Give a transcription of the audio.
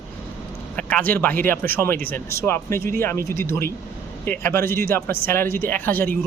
কাজের বাহিরে আপনি সময় দিয়েছেন। সো আমি যদি ধরি, এবারে যদি আপনার স্যালারি যদি 1000 ইউরো।